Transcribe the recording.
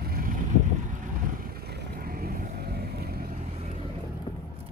(no speech)